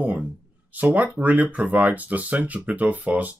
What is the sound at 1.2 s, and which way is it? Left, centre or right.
Speech, right.